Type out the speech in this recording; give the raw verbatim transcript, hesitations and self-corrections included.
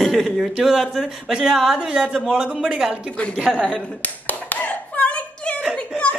YouTube search. പക്ഷെ ഞാൻ ആദ്യം വിചാരിച്ച മുളകും പൊടി കലക്കി കുടിക്കാനായിരുന്നു.